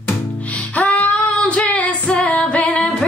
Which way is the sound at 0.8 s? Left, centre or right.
Centre.